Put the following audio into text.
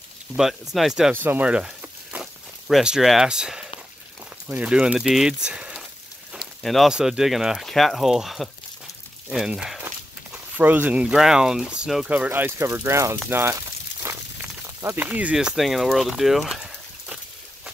But it's nice to have somewhere to rest your ass when you're doing the deeds. And also digging a cat hole in frozen ground, snow-covered, ice-covered ground is not the easiest thing in the world to do.